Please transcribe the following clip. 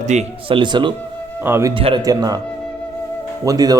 ಅರ್ಜಿ ಸಲ್ಲಿಸಲು ವಿದ್ಯಾರ್ಹತೆಯನ್ನು ಹೊಂದಿದವರು.